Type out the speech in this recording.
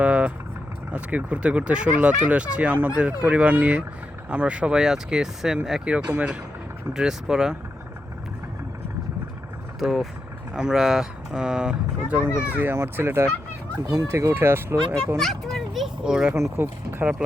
আজকে ঘুরতে ঘুরতে শোল্লা চলে আসছি আমাদের পরিবার নিয়ে। আমরা সবাই আজকে সেম একই রকমের ড্রেস পরা। তো আমরা উদযাপন করতেছি। আমার ছেলেটা ঘুম থেকে উঠে আসলো এখন, ওর এখন খুব খারাপ।